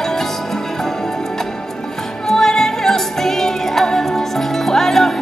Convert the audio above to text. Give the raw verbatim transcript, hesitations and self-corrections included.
Mueren los días, cual.